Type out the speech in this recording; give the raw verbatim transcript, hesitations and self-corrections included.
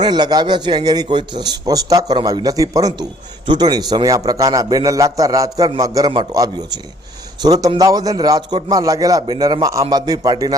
લગાવ્યા છે અંગેની કોઈ સ્પષ્ટતા કરવામાં આવી નથી, પરંતુ ચૂંટણી સમયે આ પ્રકારના બેનર લાગતા રાજકારણમાં ગરમાટો આવ્યો છે. સુરત, અમદાવાદ અને રાજકોટમાં લાગેલા બેનરમાં આમ આદમી પાર્ટીના